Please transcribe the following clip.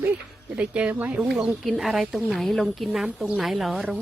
จะได้เจอไหมรุ้งลงกินอะไรตรงไหน ลงกินน้ำตรงไหนเหรอรุ้ง